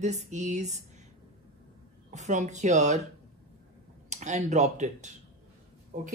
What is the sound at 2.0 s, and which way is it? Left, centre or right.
Speech, right.